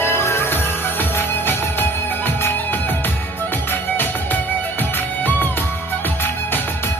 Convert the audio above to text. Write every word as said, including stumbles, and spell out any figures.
(no speech)